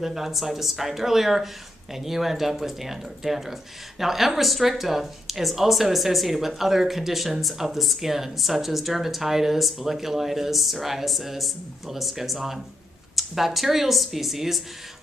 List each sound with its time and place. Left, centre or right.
0.0 s speech: centre